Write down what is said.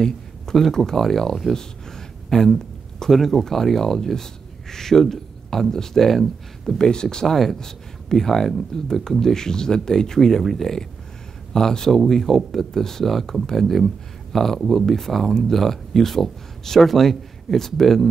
Clinical cardiologists, and clinical cardiologists should understand the basic science behind the conditions that they treat every day. So we hope that this compendium will be found useful. Certainly, it's been